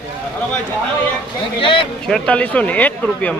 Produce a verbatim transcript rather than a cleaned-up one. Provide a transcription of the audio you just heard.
છેતાલીસો ને એક રૂપિયા.